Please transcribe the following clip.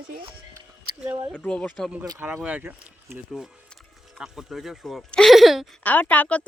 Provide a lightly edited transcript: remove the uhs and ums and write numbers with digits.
একটু অবস্থা মুখের খারাপ হয়ে আছে, যেহেতু টাক করতে হয়েছে, সো আবার টাক করতে।